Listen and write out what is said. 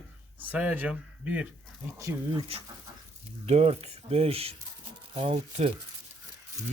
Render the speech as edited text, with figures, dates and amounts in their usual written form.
Sayacağım. 1, 2, 3, 4, 5, 6,